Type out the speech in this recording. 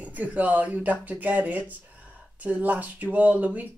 Oh, you'd have to get it to last you all the week.